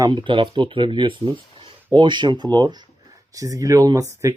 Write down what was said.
Tam bu tarafta oturabiliyorsunuz. Ocean Floor çizgili olması tek.